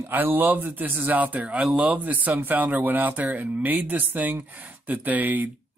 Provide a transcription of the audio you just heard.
I love that this is out there. I love that SunFounder went out there and made this thing, that they